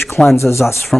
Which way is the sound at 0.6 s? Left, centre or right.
Centre.